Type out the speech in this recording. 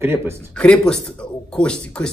Крепость. Крепость кости.